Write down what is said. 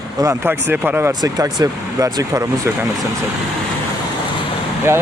Ulan taksiye para versek taksiye verecek paramız yok anasını satayım.